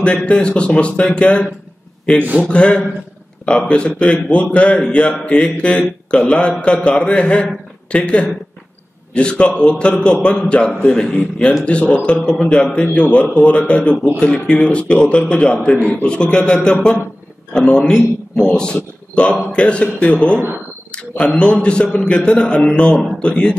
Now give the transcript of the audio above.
देखते हैं, इसको समझते हैं क्या है। एक बुक है, आप कह सकते हो एक बुक है या एक कला का कार्य है, ठीक है, जिसका ऑथर को अपन जानते नहीं, यानी जिस ऑथर को अपन जानते हैं, जो वर्क हो रखा है, जो बुक लिखी हुई है, उसके ऑथर को जानते नहीं, उसको क्या कहते हैं अपन? अनोनिमोस। तो आप कह सकते हो अननोन, जिसे अपन कहते हैं ना अननोन, तो ये।